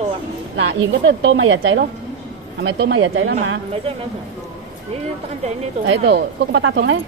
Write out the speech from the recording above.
嗱，鹽嗰度倒埋藥仔咯，係咪倒埋藥仔啦嘛？唔係真係咩？你單仔呢度。喺度，嗰個八達通咧？